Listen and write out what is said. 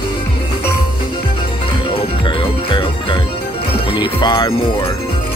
Okay. We need 5 more.